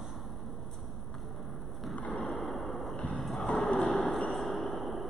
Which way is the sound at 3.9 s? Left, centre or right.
Left.